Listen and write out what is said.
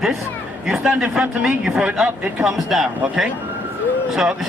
This, you stand in front of me, you throw it up, it comes down, okay? So this